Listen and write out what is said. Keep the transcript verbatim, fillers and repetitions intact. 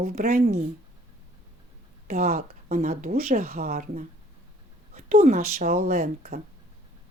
Вбранні? Так, вона дуже гарна. Хто наша Оленка?